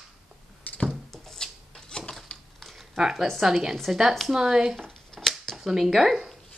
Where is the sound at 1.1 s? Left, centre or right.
Centre.